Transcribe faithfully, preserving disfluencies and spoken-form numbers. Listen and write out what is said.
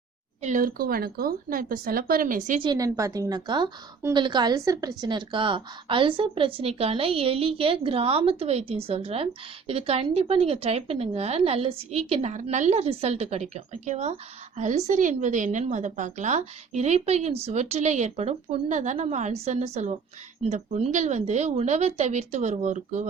எல்லோருக்கும் வணக்கம். நான் இப்போ சொல்ல போகிற மெசேஜ் என்னன்னு பார்த்தீங்கன்னாக்கா, உங்களுக்கு அல்சர் பிரச்சனை இருக்கா? அல்சர் பிரச்சனைக்கான எளிய கிராமத்து வைத்தியம் சொல்கிறேன். இது கண்டிப்பாக நீங்கள் ட்ரை பண்ணுங்கள். நல்ல சீக்கிரம் நல்ல ரிசல்ட் கிடைக்கும். ஓகேவா? அல்சர் என்பது என்னன்னு முத பார்க்கலாம். இரைப்பையின் சுவற்றில் ஏற்படும் புண்ணை தான் நம்ம அல்சர்னு சொல்லுவோம். இந்த புண்கள் வந்து உணவை தவிர்த்து வருவோருக்கு.